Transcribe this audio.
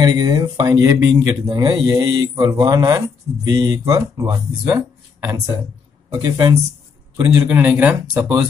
கிடைக்குது? ஃபைண்ட் ஏபின்னு கேட்டிருந்தாங்க. A equal 1 and B equal 1 is the answer. Okay friends, புரிஞ்சிருக்குன்னு நினைக்கிறேன். Suppose.